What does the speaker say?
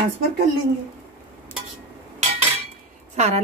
Transfer कर लेंगे। सारा।